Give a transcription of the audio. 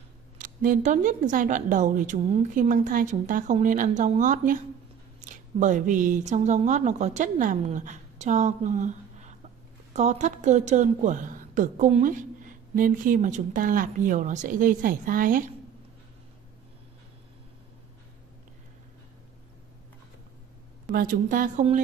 Nên tốt nhất giai đoạn đầu thì khi mang thai chúng ta không nên ăn rau ngót nhé. Bởi vì trong rau ngót nó có chất làm cho co thắt cơ trơn của tử cung ấy, nên khi mà chúng ta nạp nhiều nó sẽ gây sảy thai ấy. Và chúng ta không nên.